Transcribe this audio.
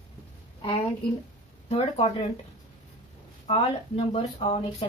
And in third quadrant, all numbers on x.